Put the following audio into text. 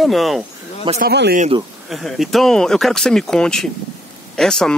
Não, mas tá valendo. Então, eu quero que você me conte essa.